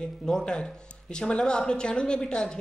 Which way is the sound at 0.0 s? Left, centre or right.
Centre.